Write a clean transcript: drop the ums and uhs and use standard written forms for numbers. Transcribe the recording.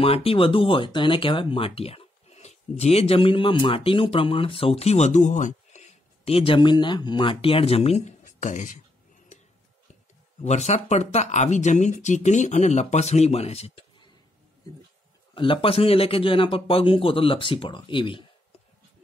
માટી વધુ હોય તો એને કહેવાય માટિયાળ. જે જમીનમાં માટીનું પ્રમાણ સૌથી વધુ હોય તે જમીનને માટિયાળ જમીન કહે છે. વરસાદ પડતા આવી જમીન ચીકણી અને લપસણી બને છે. લપસણી એટલે કે જો એના પર પગ મૂકો તો લપસી પડો એવી.